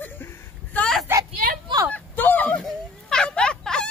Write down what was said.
Todo este tiempo, tú.